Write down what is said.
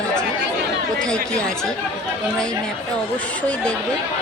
আছে, কোথায় কি আছে। তোমরা এই ম্যাপটা অবশ্যই দেখবে।